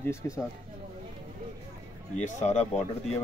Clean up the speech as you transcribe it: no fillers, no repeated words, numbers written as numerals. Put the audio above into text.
जी इसके साथ ये सारा बॉर्डर दिया।